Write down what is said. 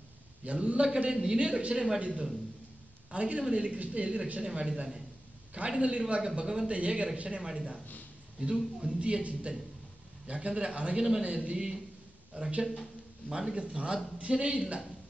ಎಲ್ಲ ಕಡೆ ನೀನೇ ರಕ್ಷಣೆ ಮಾಡಿದ್ದವನು. ಅರಗಿನ ಮನೆಯಲ್ಲಿ ಕೃಷ್ಣ ಎಲ್ಲಿ ರಕ್ಷಣೆ ಮಾಡಿದ್ದಾನೆ? ಕಾಡಿನಲ್ಲಿರುವಾಗ ಭಗವಂತ ಹೇಗೆ ರಕ್ಷಣೆ ಮಾಡಿದ? ಇದು ಕುಂತಿಯ ಚಿಂತನೆ. ಯಾಕಂದರೆ ಅರಗಿನ ಮನೆಯಲ್ಲಿ ರಕ್ಷಣೆ ಮಾಡಲಿಕ್ಕೆ ಸಾಧ್ಯನೇ ಇಲ್ಲ.